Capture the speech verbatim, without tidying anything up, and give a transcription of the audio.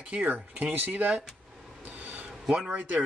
Here, can you see that? One right there.